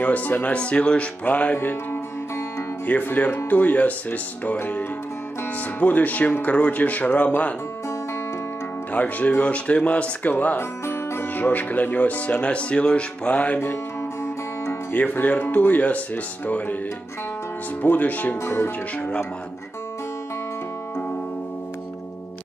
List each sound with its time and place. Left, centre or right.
0.0 s speech: left
8.9 s speech: left
10.6 s music: left
11.3 s speech: left
14.9 s speech: left
17.8 s speech: left
18.4 s speech: left
18.9 s speech: left